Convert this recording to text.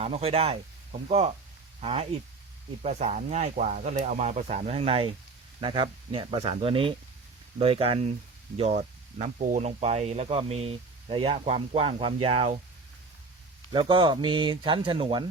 ไม่ค่อยได้ ผมก็หาอิฐประสานง่ายกว่า ก็เลยเอามาประสานไว้ข้างในนะครับ เนี่ยประสานตัวนี้ โดยการหยอดน้ำปูนลงไป แล้วก็มีระยะความกว้างความยาว แล้วก็มีชั้นฉนวน